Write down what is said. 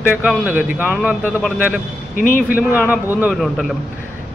ഇട്ടേക്കാമെന്ന് കരുതി. കാരണം എന്താണെന്ന് പറഞ്ഞാലും ഇനി ഈ ഫിലിം കാണാൻ പോകുന്നവരുണ്ടല്ലോ.